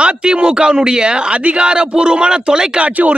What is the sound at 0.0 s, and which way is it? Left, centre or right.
A man's voice, right.